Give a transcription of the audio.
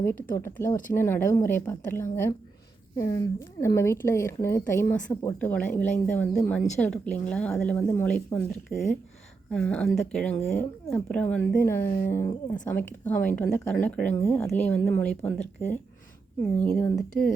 வீட்டு தோட்டத்தில் ஒரு சின்ன நடவு முறையை பார்த்துடலாங்க. நம்ம வீட்டில் ஏற்கனவே தை மாதம் போட்டு விளைந்த வந்து மஞ்சள் இருக்கு இல்லைங்களா, அதில் வந்து முளைப்பு வந்திருக்கு அந்த கிழங்கு. அப்புறம் வந்து நான் சமைக்கிறதுக்காக வாங்கிட்டு வந்த கருணக்கிழங்கு, அதுலேயும் வந்து முளைப்பு வந்திருக்கு. இது வந்துட்டு.